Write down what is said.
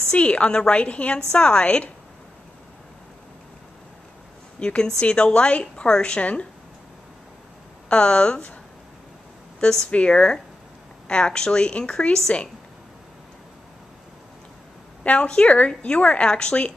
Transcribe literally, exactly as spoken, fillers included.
See on the right hand side, you can see the light portion of the sphere actually increasing. Now here you are actually